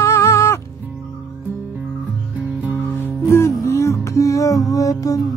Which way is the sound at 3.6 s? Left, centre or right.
Left.